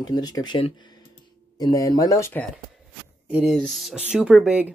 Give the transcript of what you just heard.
In the description. And then my mouse pad. It is a super big.